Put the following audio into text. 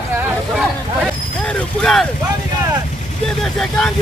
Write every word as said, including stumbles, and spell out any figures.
நேரு புகழ் இந்திய தேசிய காங்கிரஸ்.